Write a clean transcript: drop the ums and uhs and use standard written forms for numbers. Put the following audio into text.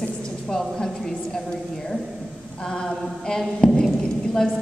6 to 12 countries every year. And it